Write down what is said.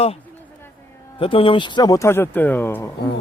대통령 식사 못 하셨대요.